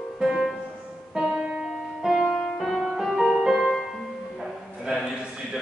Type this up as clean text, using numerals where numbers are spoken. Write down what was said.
And then you just do